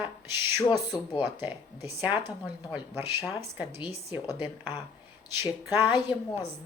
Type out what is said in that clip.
Щосуботи, 10:00, Варшавська, 201А. Чекаємо.